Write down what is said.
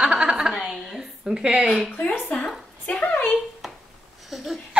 Nice. Okay. Clarissa, say hi.